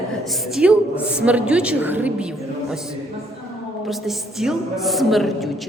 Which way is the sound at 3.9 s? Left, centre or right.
Centre.